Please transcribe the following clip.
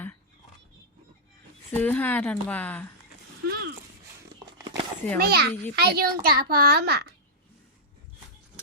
ซื้อ5 ธันวา เสีย ไม่อยาก วันที่21 ให้ยุงจะพร้อมอ่ะ